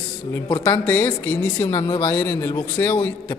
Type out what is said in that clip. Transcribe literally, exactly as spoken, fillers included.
Lo importante es que inicie una nueva era en el boxeo. Te